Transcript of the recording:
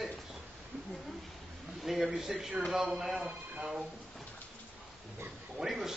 Any of you 6 years old now? No. But when he was